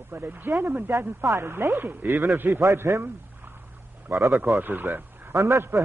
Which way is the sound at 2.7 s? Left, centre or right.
Right.